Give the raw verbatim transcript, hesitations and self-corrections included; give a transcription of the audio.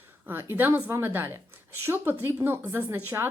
Ідемо з вами далі. Що потрібно зазначати?